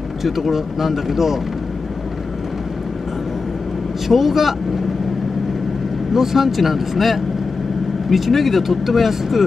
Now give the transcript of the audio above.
っていうところなんだけど、生姜の産地なんですね。道の駅でとっても安く。